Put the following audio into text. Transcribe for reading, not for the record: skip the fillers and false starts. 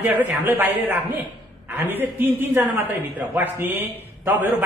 हामीलाई बाहिरै राख्ने, हामी चाहिँ 3-3 जना मात्रै भित्र बस्ने, तपाईँहरू।